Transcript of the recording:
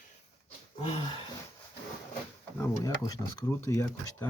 No bo jakoś na skróty, jakoś tak.